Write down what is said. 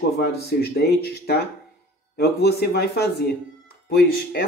Escovar os seus dentes, tá? É o que você vai fazer. Pois.